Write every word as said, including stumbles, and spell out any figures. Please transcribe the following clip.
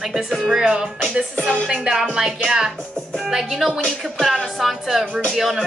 Like, this is real. Like, this is something that I'm like, yeah. Like, you know when you could put on a song to reveal an